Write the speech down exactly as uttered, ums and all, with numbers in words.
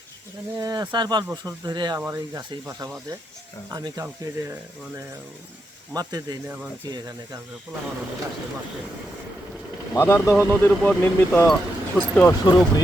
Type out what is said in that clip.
এখানে চার পাঁচ বছর ধরে আমার এই গাছেই বাসা বাঁধে। আমি কাউকে যে মানে মারতে দেই না, এমনকি এখানে কাউকে পোলা মানুষ গাছে মারতে। মাদারদহ নদীর উপর নির্মিত ছোট্ট সরু ব্রিজ।